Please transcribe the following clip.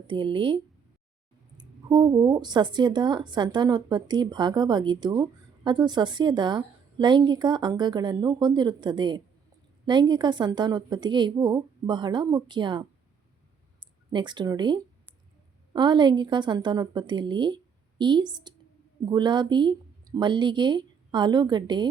ಹೂವು ಸಸ್ಯದ ಸಂತಾನೋತ್ಪತ್ತಿ ಭಾಗವಾಗಿದ್ದು ಅದು ಸಸ್ಯದ ಲೈಂಗಿಕ ಅಂಗಗಳನ್ನು ಹೊಂದಿರುತ್ತದೆ. ಲೈಂಗಿಕ ಸಂತಾನೋತ್ಪತ್ತಿಗೆ ಇವು ಬಹಳ ಮುಖ್ಯ. ನೆಕ್ಸ್ಟ್ ನೋಡಿ, ಅಲೈಂಗಿಕ ಸಂತಾನೋತ್ಪತ್ತಿಯಲ್ಲಿ ಈಸ್ಟ್, ಗುಲಾಬಿ, ಮಲ್ಲಿಗೆ, ಆಲೂಗಡ್ಡೆ.